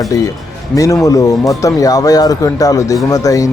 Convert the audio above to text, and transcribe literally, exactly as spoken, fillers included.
మినుములు మొత్తం యాభై ఆరు క్వింటాలు దిగుమతి అయింది.